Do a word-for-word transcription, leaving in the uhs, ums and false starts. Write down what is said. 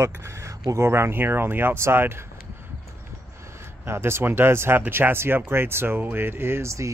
Look, we'll go around here on the outside. Uh, this one does have the chassis upgrade, so it is the